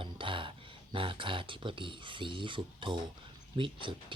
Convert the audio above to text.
นทานาคาธิบดีศรีสุทโธวิสุทธิ